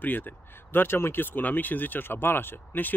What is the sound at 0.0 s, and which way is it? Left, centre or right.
Speech, left.